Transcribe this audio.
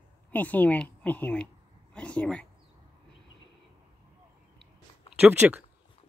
Спасибо, спасибо, спасибо. Чубчик.